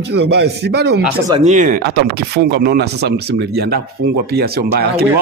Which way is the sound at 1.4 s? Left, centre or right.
Right.